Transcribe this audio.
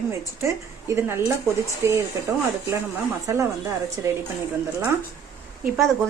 வச்சுட்டு இது நல்லா கொதிச்சுட்டே இருக்கட்டும். அதுக்குள்ளே நம்ம மசாலா வந்து அரைச்சி ரெடி பண்ணிட்டு வந்துடலாம். இப்போ அது.